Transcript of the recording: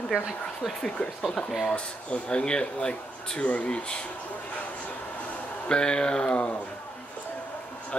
Barely cross my fingers. Hold on. Cross. Look, I can get like two of each. Bam.